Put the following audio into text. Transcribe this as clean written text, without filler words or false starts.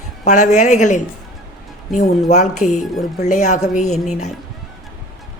பல வேளைகளில் நீ உன் வாழ்க்கையை ஒரு பிள்ளையாகவே எண்ணினாய்.